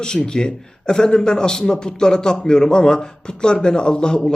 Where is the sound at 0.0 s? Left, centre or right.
Centre.